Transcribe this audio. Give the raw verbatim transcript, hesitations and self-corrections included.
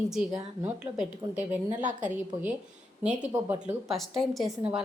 ఈజీగా నోట్లో పెట్టుకుంటే వెన్నలా కరిగిపోయే నేతి బొబ్బట్లు ఫస్ట్ టైం చేసిన వాళ్ళ.